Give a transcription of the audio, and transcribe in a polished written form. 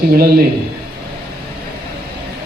ಗಳಲ್ಲಿ.